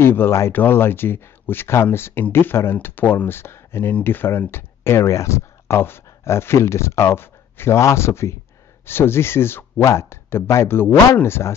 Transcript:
Evil ideology which comes in different forms and in different areas of fields of philosophy. So this is what the Bible warns us.